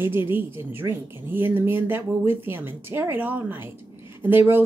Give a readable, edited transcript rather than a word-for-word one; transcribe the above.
They did eat and drink, and he and the men that were with him, and tarried all night. And they rose.